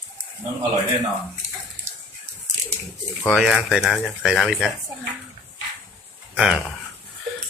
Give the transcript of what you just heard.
น้องอร่อยแน่นอน พอยังใส่น้ำยังใส่น้ำอีกนะ อ่า